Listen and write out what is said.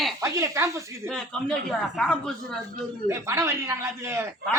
பையில பேம்பஸ் இருக்குது. Community compass. ஏய், பணம் வர்றாங்களா அது?